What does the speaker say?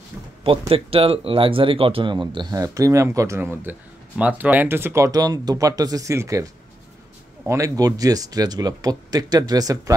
প্রত্যেকটা লাক্সারি কটনের মধ্যে, হ্যাঁ প্রিমিয়াম কটনের মধ্যে। মাত্র প্যান্ট হচ্ছে কটন, দোপাট্টা হচ্ছে সিল্কের। অনেক গর্জিয়াস ড্রেসগুলো, প্রত্যেকটা ড্রেসের।